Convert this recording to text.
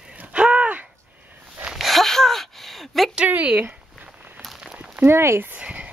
Ha! Ha ha! Victory! Nice.